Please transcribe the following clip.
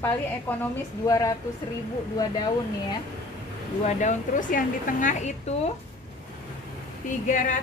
Paling ekonomis 200.000 dua daun ya. Dua daun. Terus yang di tengah itu 300.